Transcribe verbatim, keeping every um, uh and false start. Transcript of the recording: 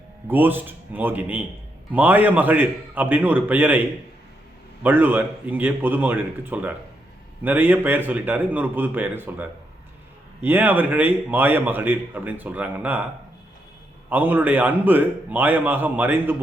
Cost மோகினி. மாய மகளிர் அப்படின்னு ஒரு பெயரை வள்ளுவர் இங்கே பொதுமகளிருக்கு சொல்றார். நிறைய பெயர் சொல்லிட்டாரு, இன்னொரு புது பெயரை சொல்றார். ஏன் அவர்களை மாய மகளிர் அப்படின்னு சொல்றாங்கன்னா, அவங்களுடைய அன்பு மாயமாக மறைந்து.